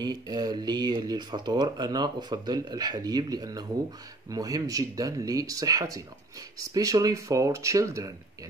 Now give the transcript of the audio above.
للفطور أنا أفضل الحليب لأنه مهم جدا لصحتنا. Especially for children.